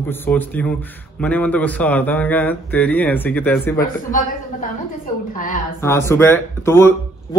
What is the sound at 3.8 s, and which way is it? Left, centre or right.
A man's voice, left.